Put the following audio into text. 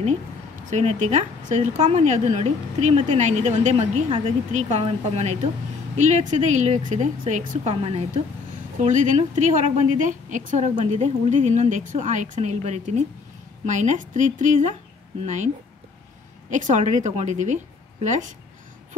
So ಏನಾಯ್ತು ಈಗ? So ಇದ್ರಲ್ಲಿ ಕಾಮನ್ ಯಾವುದು ನೋಡಿ, 3 ಮತ್ತು 9 ಇದೆ, ಒಂದೇ ಮಗ್ಗಿ, ಹಾಗಾಗಿ 3 ಕಾಮನ್ ಆಯಿತು. ಇಲ್ಲೂ ಎಕ್ಸ್ ಇದೆ, ಇಲ್ಲೂ ಎಕ್ಸ್ ಇದೆ, so x common ಆಯಿತು. ಸೊ ಉಳಿದಿದ್ದೇನು? 3 ಹೊರಗೆ ಬಂದಿದೆ, ಎಕ್ಸ್ ಹೊರಗೆ ಬಂದಿದೆ, ಉಳಿದಿದ್ದು ಇನ್ನೊಂದು ಎಕ್ಸು, ಆ ಎಕ್ಸನ್ನು ಇಲ್ಲಿ ಬರೀತೀನಿ. Minus 3 3 9, x already ತೊಗೊಂಡಿದ್ದೀವಿ, ಪ್ಲಸ್.